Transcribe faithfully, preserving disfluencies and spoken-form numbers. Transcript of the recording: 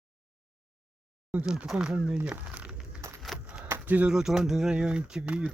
북한산 매니아 지도로 돌안 등산 여행 티비.